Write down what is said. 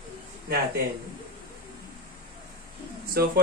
Natin. So for